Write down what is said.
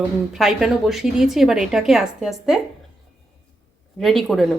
Fry প্যানও বসিয়ে দিয়েছি। এবার এটাকে আস্তে আস্তে রেডি করে নেব।